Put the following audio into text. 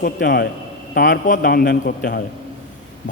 করতে হয়, তারপর দান ধ্যান করতে হয়।